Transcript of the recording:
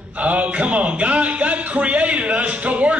Oh, come on. God created us to worship.